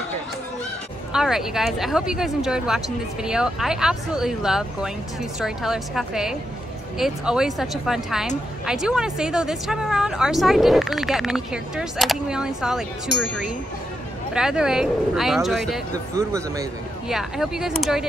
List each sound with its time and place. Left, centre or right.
1.1 s speech: centre
15.9 s speech: centre
17.1 s speech: centre